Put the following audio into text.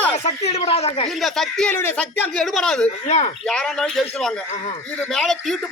சக்தி எடுபடாதாங்க. இந்த சக்திகளுடைய சக்தி அங்க எடுபடாது. யாரா இருந்தாலும் ஜெயிச்சிருவாங்க. இது மேல தீட்டு.